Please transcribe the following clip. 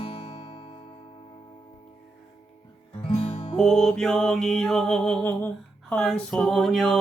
오병이어 한 소년.